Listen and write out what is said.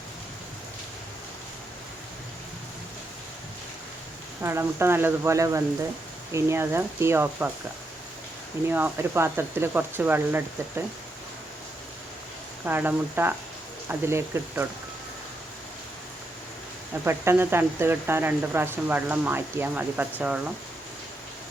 കാടമുട്ട നല്ലതുപോലെ വെന്ത് ഇനി അത് തീ ഓഫാക്കുക. ഇനി ഒരു പാത്രത്തിൽ കുറച്ച് വെള്ളം എടുത്തിട്ട് കാടമുട്ട അതിലേക്ക് ഇട്ട് കൊടുക്കുക. പെട്ടെന്ന് തണുത്ത് കിട്ടാൻ 2 പ്രാവശ്യം വെള്ളം മാറ്റിയാൽ മതി, പച്ചവെള്ളം.